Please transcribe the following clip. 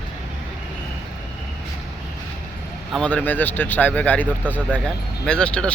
আমাদের ম্যাজিস্ট্রেট সাহেবের গাড়ি ধরতেছে, দেখেন ম্যাজিস্ট্রেটের।